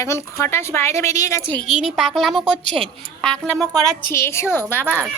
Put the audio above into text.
এখন খটাস বাইরে বেরিয়ে গেছে, ইনি পাকলামো করছেন, পাকলামো করাচ্ছে। এসো বাবা।